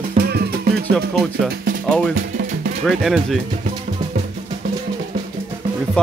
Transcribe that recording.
The future of culture, always great energy. We